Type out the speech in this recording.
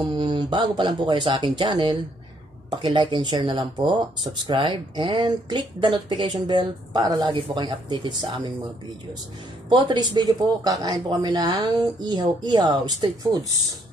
Kung bago pa lang po kayo sa aking channel, paki-like and share na lang po, subscribe, and click the notification bell para lagi po kayong updated sa aming mga videos. For today's video po, kakain po kami ng ihaw-ihaw street foods.